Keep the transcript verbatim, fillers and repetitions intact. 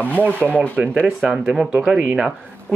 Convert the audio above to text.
Molto molto interessante, molto carina.